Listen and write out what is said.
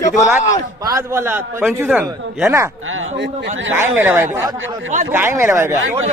किती बोला? 5 बोला. 25 रन हे ना. काय मेल्या बाय, काय मेल्या बाय.